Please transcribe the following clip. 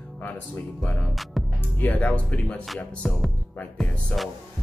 honestly. But yeah, that was pretty much the episode right there. So.